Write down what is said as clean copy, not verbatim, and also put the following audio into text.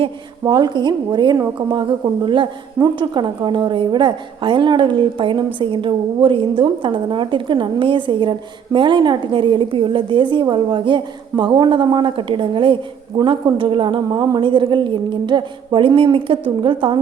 வாழ்க்கையின் ஒரே நோக்கமாகக் கொண்டுள்ள நூற்றுக்கணக்கானோரைவிட அயல்நாடுகளில் பயணம் செய்கின்ற ஒவ்வொரு இந்துவும் தனது நாட்டிற்கு நன்மையே செய்கிறான். மேலை நாட்டினர் எழுப்பியுள்ள தேசிய வாழ்வாகிய மகோன்னதமான கட்டிடங்களை குணக்குன்றுகளான மாமனிதர்கள் என்கின்ற வலிமைமிக்க தூண்கள்.